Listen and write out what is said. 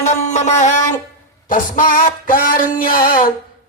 మమ తస్మాత్ కారుణ్య.